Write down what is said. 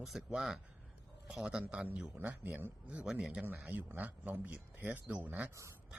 รู้สึกว่า คอตันๆอยู่นะเหนียงรู้สึกว่าเหนียงยังหนาอยู่นะ ลองบีบ test ดูนะ